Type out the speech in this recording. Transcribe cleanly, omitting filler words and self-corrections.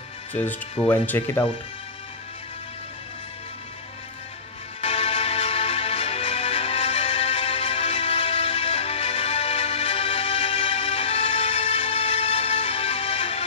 Just go and check it out.